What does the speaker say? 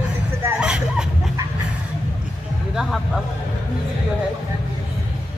You don't have music in your head?